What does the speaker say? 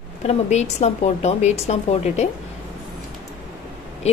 இப்போ நம்ம பீட்ஸ்லாம் போட்டோம். பீட்ஸ்லாம் போட்டுட்டு.